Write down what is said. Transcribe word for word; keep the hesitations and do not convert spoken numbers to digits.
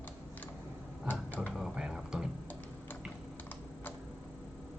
อ่ะโทษโทษไปนะครับตรงนี้